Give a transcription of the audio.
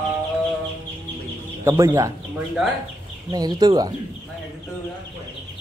Cẩm Bình à? Cẩm Bình đấy. Hôm nay ngày thứ tư à? Nay ngày thứ tư đấy.